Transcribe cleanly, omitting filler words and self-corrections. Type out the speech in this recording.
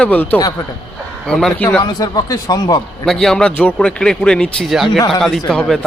তো? Affordable। মানে কি মানুষের পক্ষে সম্ভব। নাকি আমরা জোর করে কেড়ে কুড়ে নিচ্ছি যে আগে টাকা দিতে হবে?